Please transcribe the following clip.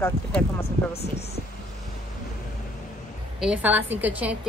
O tripé pra mostrar pra vocês. Eu ia falar assim que eu tinha